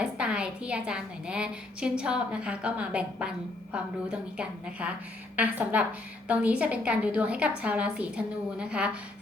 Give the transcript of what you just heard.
ฟ์สไตล์ที่อาจารย์หน่อยแน่ชื่นชอบนะคะ ก็มาแบ่งปันความรู้ตรงนี้กันนะคะอ่ะสำหรับตรงนี้จะเป็นการดูดวงให้กับชาวราศีธนูนะคะ